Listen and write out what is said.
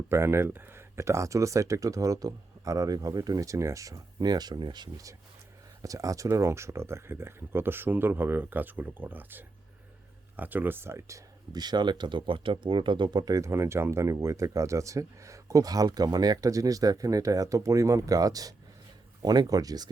Panel. এটা আঁচলের সাইডটা একটু ধরো তো, আর আর এইভাবে একটু নিচে নিয়ে আসো, নিয়ে আসো, নিয়ে আসো নিচে। আচ্ছা, আঁচলের অংশটা দেখেন কত সুন্দরভাবে কাজগুলো করা আছে। আঁচলের সাইড বিশাল একটা দোপাট্টা, পুরোটা দোপাট্টা এই ধরনের জামদানি ওয়েতে কাজ আছে, খুব হালকা। মানে একটা জিনিস দেখেন, এটা এত পরিমাণ কাজ, অনেক গর্জিয়াস।